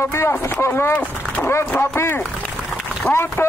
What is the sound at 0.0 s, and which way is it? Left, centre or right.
Speech, left.